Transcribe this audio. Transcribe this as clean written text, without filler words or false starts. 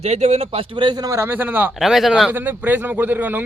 ஜெயிச்ச first prize நம்ம ரமேசன் தான். ரமேசன் தான். ரமேசன் பிரைஸ் நம்ம கொடுத்துருக்கோம்.